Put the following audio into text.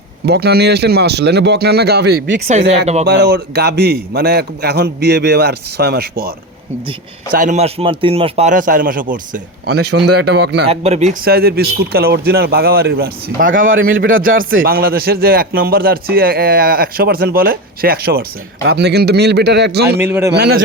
বকনা নিয়ে আসলেন মাশাআল্লাহ, এটা বকনা না গাভী? বিগ সাইজের একটা বকনা। একবারে ওর গাভী, মানে এখন বিয়ে বিয়ে আর 6 মাস পর। 4 মাস মানে 3 মাস পার হয়, 4 মাসে পড়ছে। অনেক সুন্দর একটা বকনা। একবারে বিগ সাইজের biscuit colour, original বাঘাবাড়ির jersey. বাঘাবাড়ি মিল্কভিটার jersey. বাংলাদেশের যে 1 নম্বর জার্সি 100% বলে, সে 100%। আর আপনি কিন্তু মিল্কভিটার একজন আমি মিল্কভিটার ম্যানেজার।